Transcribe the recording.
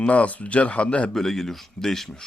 Nasb, cerhande hep böyle geliyor. Değişmiyor.